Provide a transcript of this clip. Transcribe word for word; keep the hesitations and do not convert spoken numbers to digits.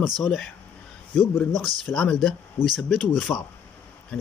صالح يجبر النقص في العمل ده ويثبته ويرفعه. يعني.